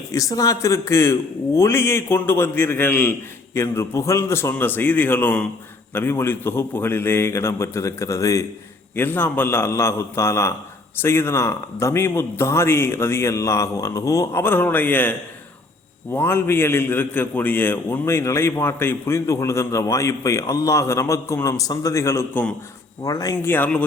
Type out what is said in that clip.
இஸ்லாத்திற்கு ஒளியை கொண்டு வந்தீர்கள் என்று புகழ்ந்து சொன்ன செய்திகளும் நபிமொழி தொகுப்புகளிலே இடம்பெற்றிருக்கிறது. எல்லாம் வல்ல அல்லாஹு தாலா சையதுனா தமீமுத்தாரி ரதியல்லாஹு அன்ஹு அவர்களுடைய வாழ்வியலில் இருக்கக்கூடிய உண்மை நிலைப்பாட்டை புரிந்து கொள்கின்ற வாய்ப்பை அல்லாஹ் நமக்கும் நம் சந்ததிகளுக்கும் வழங்கி அருள்.